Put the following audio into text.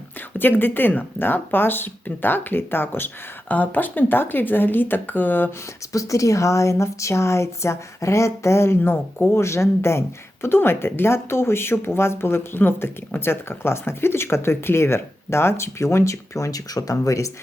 От як дитина, да? Паж Пентаклі також. Паж Пентаклі взагалі так спостерігає, навчається ретельно кожен день. Подумайте, для того, щоб у вас були, знов таки, оця така класна квіточка, той клевер, да, чи піончик, що там виріс.